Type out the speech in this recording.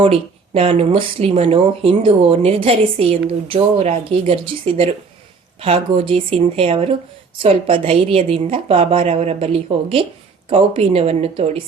ನೋಡಿ, ನಾನು ಮುಸ್ಲಿಮನೋ ಹಿಂದುವೋ ನಿರ್ಧರಿಸಿ ಎಂದು ಜೋರಾಗಿ ಗರ್ಜಿಸಿದರು. ಭಾಗೋಜಿ ಸಿಂಧೆ ಅವರು ಸ್ವಲ್ಪ ಧೈರ್ಯದಿಂದ ಬಾಬಾರವರ ಬಳಿ ಹೋಗಿ ಕೌಪೀನವನ್ನು ತೋಡಿಸಿ.